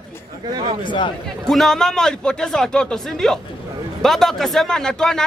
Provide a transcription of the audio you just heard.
Kuna wamama walipoteza watoto, si ndio? Baba akasema anatoa.